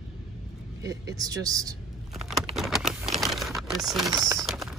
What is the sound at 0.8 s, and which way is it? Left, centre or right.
Speech, centre.